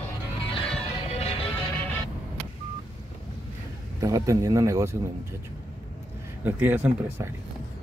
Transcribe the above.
Estaba atendiendo negocios, mi muchacho. Es que ya es empresario.